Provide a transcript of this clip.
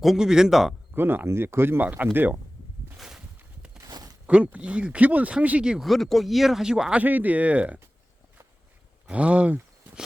공급이 된다. 그거는 안 돼. 거짓말 안 돼요. 그건 이 기본 상식이 그거를 꼭 이해를 하시고 아셔야 돼. 아.